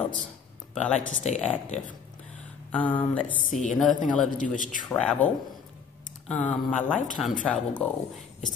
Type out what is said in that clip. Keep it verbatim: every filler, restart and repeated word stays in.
But I like to stay active. Um, let's see. Another thing I love to do is travel. Um, my lifetime travel goal is